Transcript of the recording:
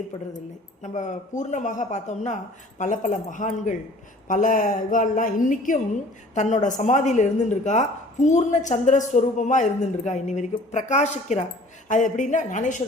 ஏற்படுறதில்லை. நம்ம பூர்ணமாக பார்த்தோம்னா பல பல மகான்கள் பல இவாள்லாம் இன்றைக்கும் தன்னோட சமாதியில் இருந்துட்டு இருக்கா, பூர்ண சந்திரஸ்வரூபமாக இருந்துட்டு இருக்கா, இன்னி வரைக்கும் பிரகாசிக்கிறார். அது எப்படின்னா ஞானேஸ்வர்.